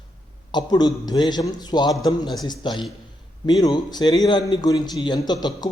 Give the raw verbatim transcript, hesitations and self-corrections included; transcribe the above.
అప్పుడు ద్వేషం, స్వార్థం నశిస్తాయి. మీరు శరీరాన్ని గురించి ఎంత తక్కువ.